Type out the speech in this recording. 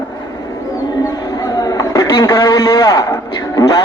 Fitting કરાવી લેવા.